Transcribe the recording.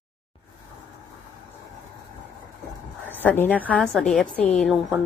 สวัสดีนะคะ สวัสดี FC ลุงพล